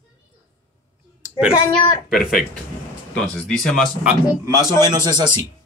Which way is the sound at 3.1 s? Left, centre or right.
Centre.